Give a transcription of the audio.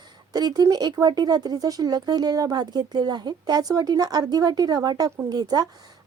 तर इथे मी एक वाटी रात्रीचा शिल्लक राहिलेला भात घेतलेला आहे. त्याच वाटीनं अर्धी वाटी रवा टाकून घ्यायचा.